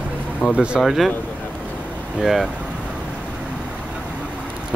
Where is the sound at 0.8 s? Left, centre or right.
Centre.